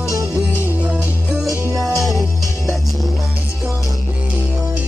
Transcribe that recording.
Be a good night. That tonight's gonna be a